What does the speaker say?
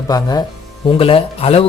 இருப்பாங்க. உங்களை அளவு.